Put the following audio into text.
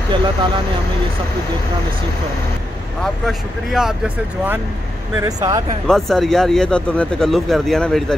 कि अल्लाह ताला ने हमें ये सब कुछ देखना नसीब फरमाया। आपका शुक्रिया, आप जैसे जवान मेरे साथ हैं। बस सर यार, ये तो तुमने तकल्लुफ़ कर दिया ना मेरी।